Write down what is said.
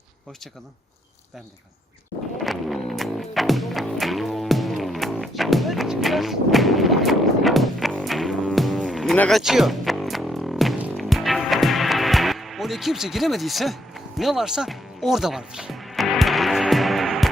Hoşçakalın. Ben de kalın. Şimdi böyle çıkacağız. Yine kaçıyor. Oraya kimse giremediyse ne varsa orada vardır.